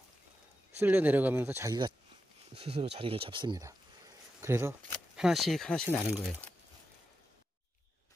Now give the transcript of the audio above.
쓸려 내려가면서 자기가 스스로 자리를 잡습니다. 그래서 하나씩 하나씩 나는 거예요.